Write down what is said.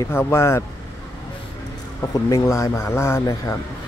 ภาพวาด พระขุนเมงลายมหาราชนะครับ